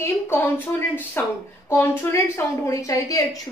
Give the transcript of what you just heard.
Consonant sound. Consonant sound ہونی چاہیدی ہے۔ It should.